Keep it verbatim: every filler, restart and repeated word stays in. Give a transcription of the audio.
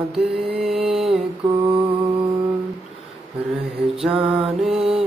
दे को रह जाने।